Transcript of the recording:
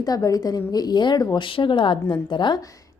ಬೆಳೀತಾ ಬೆಳೀತಾ ನಿಮಗೆ 2 ವರ್ಷಗಳಾದ ನಂತರ.